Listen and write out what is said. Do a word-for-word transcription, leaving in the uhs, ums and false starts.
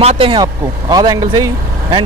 आते हैं आपको आधा एंगल से ही। एंड।